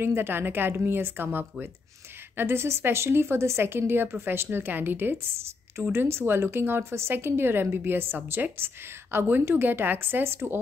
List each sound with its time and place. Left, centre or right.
0.0 s a woman's voice: right